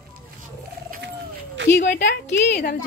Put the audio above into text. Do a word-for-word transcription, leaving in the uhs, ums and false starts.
কি গো এটা কি? তাহলে।